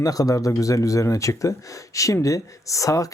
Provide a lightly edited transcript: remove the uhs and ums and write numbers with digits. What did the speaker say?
Ne kadar da güzel üzerine çıktı. Şimdi sağ